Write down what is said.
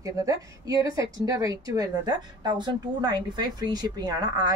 ഈ ഒരു സെറ്റിന്റെ റേറ്റ് വരുന്നത് 1295 ഫ്രീ ഷിപ്പിംഗ് ആണ്.